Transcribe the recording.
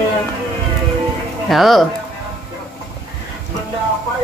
Oh.